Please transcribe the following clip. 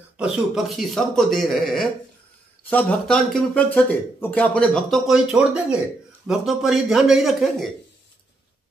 पशु पक्षी सबको दे रहे हैं। सब भक्तान के उपेक्षते, वो क्या अपने भक्तों को ही छोड़ देंगे? भक्तों पर ही ध्यान नहीं रखेंगे?